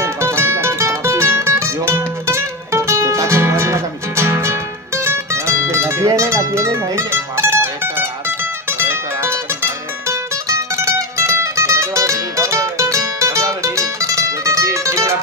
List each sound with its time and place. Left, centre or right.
0.0 s music: right